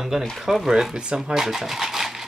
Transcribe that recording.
I'm gonna cover it with some Hydroton.